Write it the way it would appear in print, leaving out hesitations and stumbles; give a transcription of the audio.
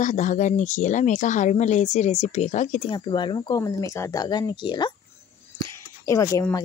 හදාගන්නේ කියලා. මේක හරිම ලේසි රෙසිපි එකක්. ඉතින් අපි බලමු කොහොමද මේක හදාගන්නේ කියලා. ඒ වගේම මගේ.